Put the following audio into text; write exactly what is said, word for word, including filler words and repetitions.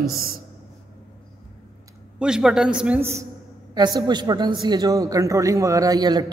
Push buttons means ऐसे push buttons, ये जो कंट्रोलिंग वगैरह या।